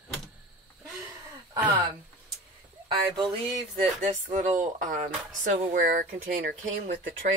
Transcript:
I believe that this little silverware container came with the tray.